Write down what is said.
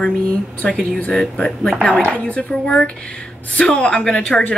Me so I could use it, but like now I can't use it for work, so I'm gonna charge it.